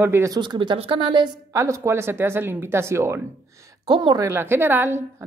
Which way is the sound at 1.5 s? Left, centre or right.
Right.